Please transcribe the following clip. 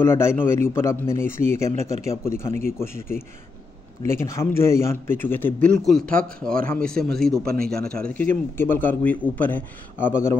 Dino valley ऊपर अब मैंने इसलिए कैमरा करके आपको दिखाने की कोशिश की, लेकिन हम जो है यहाँ पे चुके थे बिल्कुल थक और हम इससे मज़ीद ऊपर नहीं जाना चाह रहे थे क्योंकि केबल कार भी ऊपर है। आप अगर।